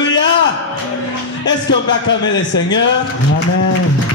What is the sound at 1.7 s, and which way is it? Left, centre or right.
A man's voice, left.